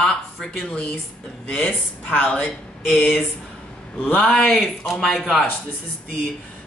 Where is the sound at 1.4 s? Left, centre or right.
Left.